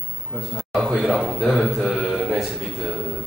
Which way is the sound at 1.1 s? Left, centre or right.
Centre.